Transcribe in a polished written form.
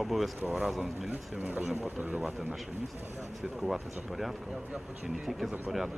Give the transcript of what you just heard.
Обов'язково разом з міліцією ми будемо патрулювати наше місто, слідкувати за порядком і не тільки за порядком.